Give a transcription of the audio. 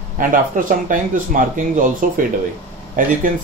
And after some time this markings also fade away. As you can